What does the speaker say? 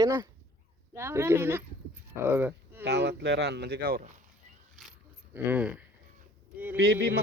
ना. गावरान आहे ना. हो का? गावातलं रान म्हणजे गावरान. हम्म. बेबी.